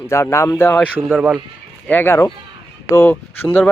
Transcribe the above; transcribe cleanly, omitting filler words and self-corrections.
যার নাম দেওয়া হয় সুন্দরবন 11। তো সুন্দরবন।